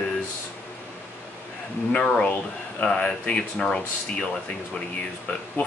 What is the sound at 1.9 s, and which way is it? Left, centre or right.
Speech, centre.